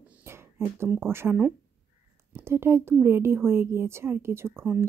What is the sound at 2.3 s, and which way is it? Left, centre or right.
A woman's voice, right.